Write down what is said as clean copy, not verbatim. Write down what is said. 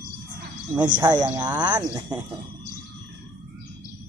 ไม่ใช่อย่างนั้น